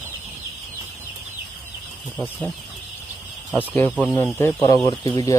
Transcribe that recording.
ঠিক আছে, আজকে এ পর্যন্ত। পরবর্তী ভিডিও।